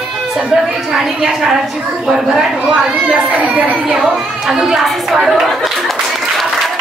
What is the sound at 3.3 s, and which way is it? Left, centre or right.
Speech, right.